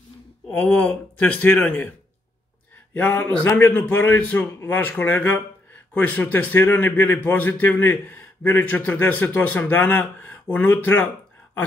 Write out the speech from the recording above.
Ovo testiranje. Ja znam jednu porodicu, vaš kolega, koji su testirani, bili pozitivni, bili 48 dana unutra, a